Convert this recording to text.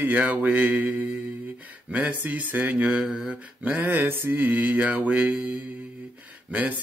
Yahweh. Merci Seigneur, merci Yahweh. Merci.